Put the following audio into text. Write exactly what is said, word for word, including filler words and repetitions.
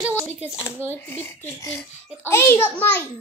Because I'm going to be printing it on Hey, not mine.